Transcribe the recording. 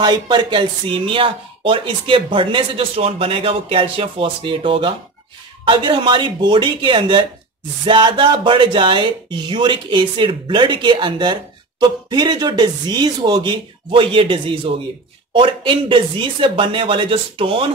Hypercalcaemia, और इसके बढ़ने से जो स्टोन बनेगा वो कैल्शियम फॉस्फेट होगा। अगर हमारी बॉडी के अंदर ज्यादा बढ़ जाए uric acid blood के अंदर, तो फिर जो डिजीज होगी वो ये डिजीज होगी, और इन डिजीज से बनने वाले जो स्टोन।